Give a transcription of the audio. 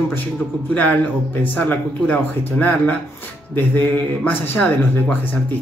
Un proyecto cultural o pensar la cultura o gestionarla desde más allá de los lenguajes artísticos.